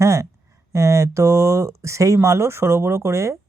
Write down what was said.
হ্যাঁ, তো সেই মালও সরবরাহ করে।